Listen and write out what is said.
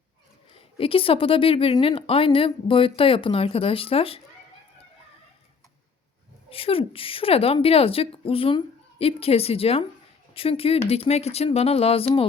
İki sapı da birbirinin aynı boyutta yapın arkadaşlar. Şuradan birazcık uzun ip keseceğim. Çünkü dikmek için bana lazım.